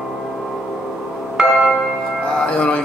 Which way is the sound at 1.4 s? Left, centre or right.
Centre.